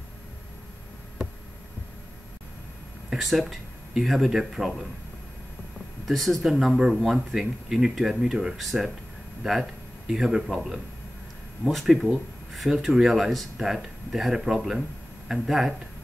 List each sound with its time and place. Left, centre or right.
3.1 s speech: centre
6.0 s speech: centre
6.6 s speech: centre